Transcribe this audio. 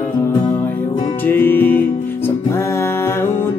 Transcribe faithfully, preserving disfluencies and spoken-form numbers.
एउटै।